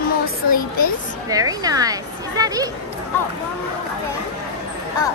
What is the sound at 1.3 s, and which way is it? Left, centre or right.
A woman's voice, centre.